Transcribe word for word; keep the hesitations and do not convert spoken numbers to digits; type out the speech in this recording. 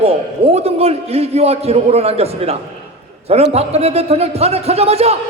모든 걸 일기와 기록으로 남겼습니다. 저는 박근혜 대통령 탄핵하자마자.